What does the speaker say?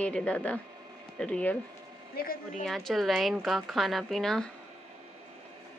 मेरे दादा रियल। और यहाँ चल रहा है इनका खाना पीना।